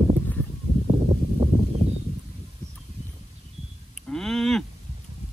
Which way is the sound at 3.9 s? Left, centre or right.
Centre.